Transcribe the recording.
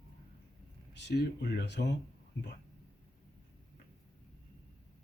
다시 올려서 한번.